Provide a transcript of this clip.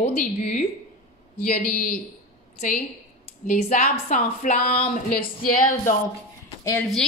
Au début, il y a des, tu sais, les arbres s'enflamment, le ciel, donc elle vient.